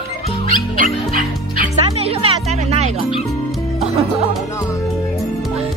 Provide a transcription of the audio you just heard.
300行呗，300拿一个。